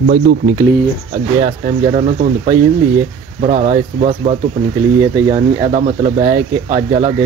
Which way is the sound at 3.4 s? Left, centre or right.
Right.